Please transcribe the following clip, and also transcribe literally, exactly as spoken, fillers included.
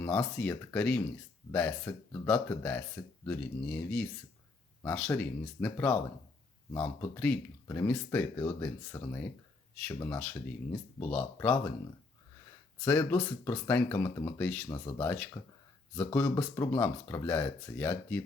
У нас є така рівність: десять додати десять дорівнює вісім. Наша рівність неправильна. Нам потрібно перемістити один сірник, щоб наша рівність була правильною. Це є досить простенька математична задачка, з якою без проблем справляються як діти,